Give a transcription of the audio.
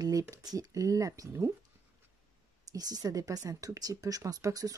Les petits lapinous. Ici, ça dépasse un tout petit peu. Je pense pas que ce